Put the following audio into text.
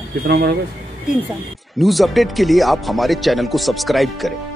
कितना उम्र होगा? 3 साल। न्यूज अपडेट के लिए आप हमारे चैनल को सब्सक्राइब करें।